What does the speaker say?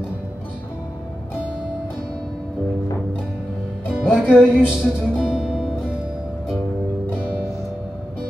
Like I used to do.